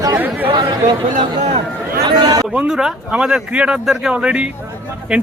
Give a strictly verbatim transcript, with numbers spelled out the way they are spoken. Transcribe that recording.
তো বন্ধুরা, আমাদের ক্রিয়েটারদেরকে অলরেডি।